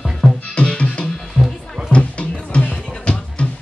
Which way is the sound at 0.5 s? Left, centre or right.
Left.